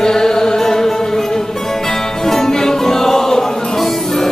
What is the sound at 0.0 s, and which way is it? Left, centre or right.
Music, centre.